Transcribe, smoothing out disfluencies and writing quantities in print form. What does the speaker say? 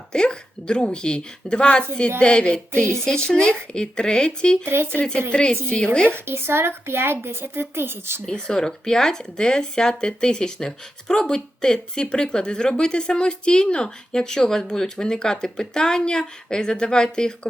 Другий 29 тисячних і третій 33 цілих і 45 десятитисячних. І 45 десятитисячних. Спробуйте ці приклади зробити самостійно. Якщо у вас будуть виникати питання, задавайте їх в